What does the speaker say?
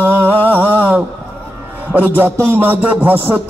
ওরে যতই মাজো ঘষ।